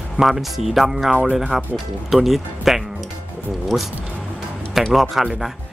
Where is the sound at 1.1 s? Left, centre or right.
Right.